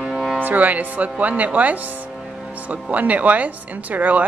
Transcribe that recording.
So we're going to slip one knitwise, slip one knitwise, insert our